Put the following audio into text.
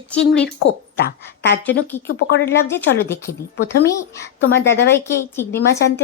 চিংড়ির কোপ্তা। তার জন্য কী কী উপকরণ লাগছে চলো দেখে নিই। প্রথমেই তোমার দাদাভাইকে চিংড়ি মাছ আনতে।